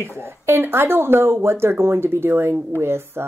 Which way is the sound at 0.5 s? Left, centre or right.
Right.